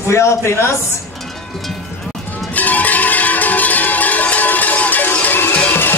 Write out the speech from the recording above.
Поява при нас.